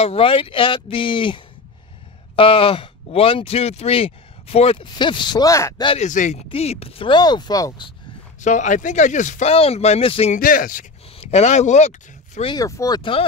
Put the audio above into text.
Right at the 1, 2, 3, 4th, 5th slat. That is a deep throw, folks. So I think I just found my missing disc. And I looked 3 or 4 times.